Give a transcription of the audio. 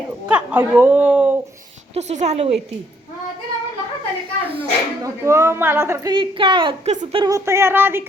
का अयो, तसं झालं होय ती. हा, तिला म्हणलं हाताने काढू नको. नको, मला तर काही का कसं तर होतं या राधिका.